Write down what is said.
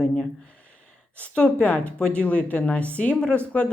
105 поділити на 7 розкладаємо.